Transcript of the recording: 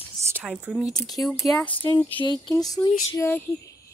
It's time for me to kill Gaston, Jake, and Sleesha.